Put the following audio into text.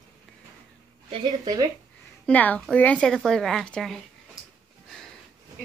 Did I say the flavor? No, we're gonna say the flavor after.